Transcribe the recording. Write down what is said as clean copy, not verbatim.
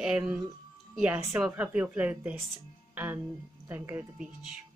Yeah, so I'll probably upload this and then go to the beach.